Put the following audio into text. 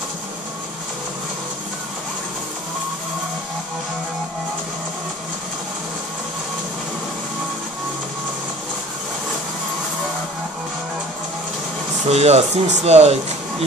So yeah, seems like